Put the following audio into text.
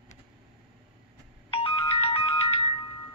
(no speech)